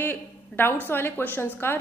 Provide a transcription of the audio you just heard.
Doubts वाले questions का।